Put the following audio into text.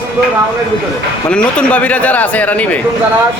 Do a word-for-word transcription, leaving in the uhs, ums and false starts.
সুন্দর রাউন্ডের ভিতরে। মানে নতুন ভাবিরা যারা আছে এরা নিবে। নতুন যারা।